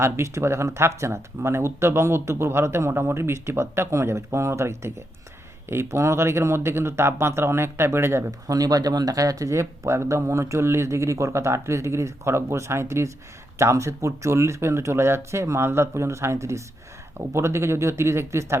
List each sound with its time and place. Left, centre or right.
0.0 s speech: right
8.3 s speech: right